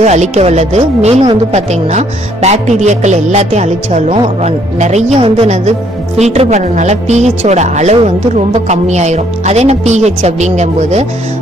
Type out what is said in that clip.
அழிக்க வல்லது. மேலும் வந்து பார்த்தீங்கன்னா பாக்டீரியாக்கள் எல்லாத்தையும் அழிச்சாலும் நிறைய வந்து என்னது ஃபில்டர் பண்ணுறதுனால பிஹெச்சோட அளவு வந்து ரொம்ப கம்மியாயிரும். அதே என்ன பிஹெச் அப்படிங்கும்போது